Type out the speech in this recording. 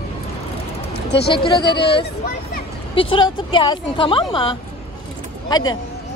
Teşekkür ederiz. Bir tur atıp gelsin, tamam mı? Hadi.